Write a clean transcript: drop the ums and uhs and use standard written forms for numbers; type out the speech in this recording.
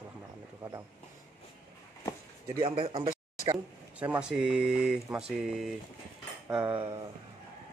Malam itu kadang. Jadi sampai sekarang saya masih.